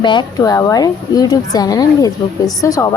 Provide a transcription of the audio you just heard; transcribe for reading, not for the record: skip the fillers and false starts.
Back to our YouTube channel and Facebook page. তো সবাই।